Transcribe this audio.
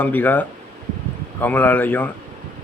Ambika Kamalalayam.